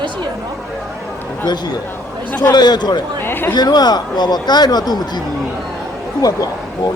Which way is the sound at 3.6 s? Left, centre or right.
Left.